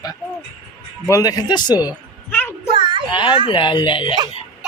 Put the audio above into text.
বল দেখাতেছো? আল্লাহ আল্লাহ আল্লাহ।